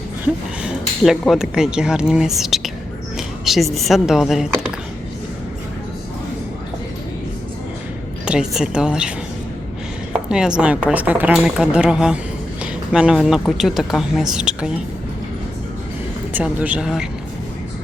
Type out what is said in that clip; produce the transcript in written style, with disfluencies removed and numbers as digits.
Для котика які гарні мисочки. 60 доларів така. 30 доларів. Ну, я знаю, польська кераміка дорога. У мене на кутю така мисочка є. Ця дуже гарна.